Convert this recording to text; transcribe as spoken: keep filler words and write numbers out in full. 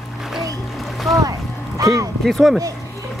Three, four, five, Keep, keep swimming. Six.